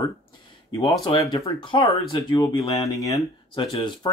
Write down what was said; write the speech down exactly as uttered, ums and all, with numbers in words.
You also have different cards that you will be landing in, such as